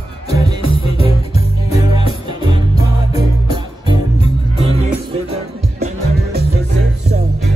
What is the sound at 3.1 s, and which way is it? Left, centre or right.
Music, centre.